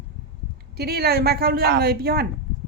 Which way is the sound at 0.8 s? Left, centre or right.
Right.